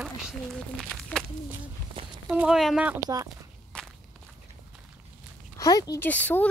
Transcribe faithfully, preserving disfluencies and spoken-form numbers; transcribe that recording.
Actually, we're gonna step in the mud. Don't worry, I'm out of that. I hope you just saw.